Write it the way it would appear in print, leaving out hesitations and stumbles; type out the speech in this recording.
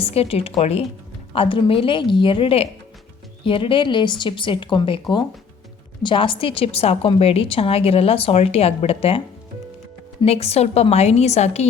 Biscuit ಇಟ್ಕೊಳ್ಳಿ. ಅದ್ರ ಮೇಲೆ ಎರಡೇ ಎರಡೇ ಲೇಸ್ ಚಿಪ್ಸ್ ಇಟ್ಕೊಬೇಕು. ಜಾಸ್ತಿ ಚಿಪ್ಸ್ ಹಾಕೊಬೇಡಿ, ಚೆನ್ನಾಗಿರಲ್ಲ, ಸಾಲ್ಟಿ ಆಗಿಬಿಡುತ್ತೆ. ನೆಕ್ಸ್ಟ್ ಸ್ವಲ್ಪ ಮಯೋನೀಸ್ ಹಾಕಿ.